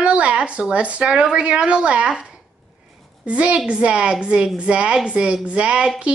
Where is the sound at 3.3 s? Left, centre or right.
Right.